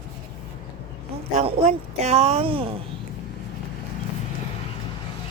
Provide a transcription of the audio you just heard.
น้องตังอ้วนจัง